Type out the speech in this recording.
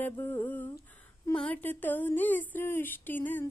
ప్రభు మాటతోనే సృష్టినంత.